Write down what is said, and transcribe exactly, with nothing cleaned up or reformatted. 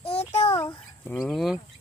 Ito. Hmm.